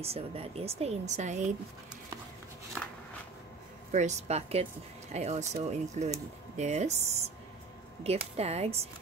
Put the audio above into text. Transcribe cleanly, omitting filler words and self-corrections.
So that is the inside. First packet, I also include this gift tags.